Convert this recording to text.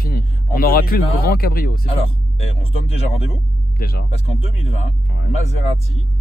Fini. On n'aura plus de grand cabrio, c'est Alors, on se donne déjà rendez-vous. Déjà. Parce qu'en 2020, Maserati.